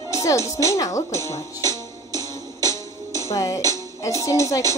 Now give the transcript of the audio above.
So this may not look like much, but as soon as I